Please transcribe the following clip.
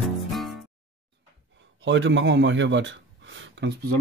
Heute machen wir mal hier was ganz Besonderes.